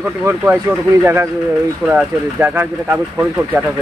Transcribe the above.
ফট করাইছি, ওটুকুনি জায়গা এই করা আছে, জায়গার যেটা কাগজ খরচ করছে 28।